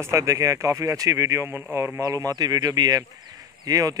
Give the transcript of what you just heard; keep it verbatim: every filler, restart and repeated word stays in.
तक देखें, काफ़ी अच्छी वीडियो और मालूमाती वीडियो भी है ये होती।